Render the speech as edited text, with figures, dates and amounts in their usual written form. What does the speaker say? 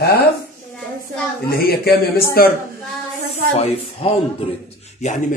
Have اللي هي كام يا مستر؟ 500. يعني.